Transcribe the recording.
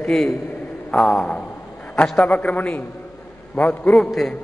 कि अष्टावक्र मुनि बहुत कुरूप थे।